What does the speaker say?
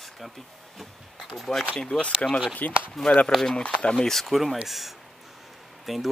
Camping. O bom é que tem duas camas aqui. Não vai dar pra ver muito, tá meio escuro, mas tem duas.